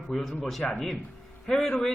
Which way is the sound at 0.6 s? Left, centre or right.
Centre.